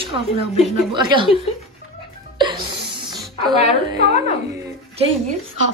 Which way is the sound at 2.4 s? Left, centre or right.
Centre.